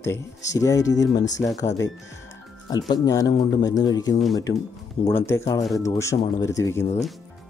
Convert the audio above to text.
ശരിയായ രീതിയിൽ മനസ്സിലാക്കാതെ അല്പജ്ഞാനം കൊണ്ട് മരുന്ന് കഴിക്കുന്നതും മറ്റും ഗുണത്തേക്കാളേറെ ദോഷമാണ് വരുത്തി വയ്ക്കുന്നത്.